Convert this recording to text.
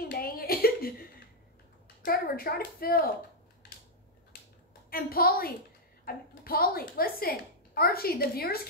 Dang it. We're trying to fill. And Polly, listen, Archie, the viewers.